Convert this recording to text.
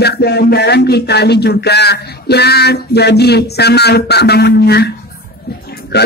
Jalan-jalan ke Italia juga. Ya, jadi sama lupa bangunnya.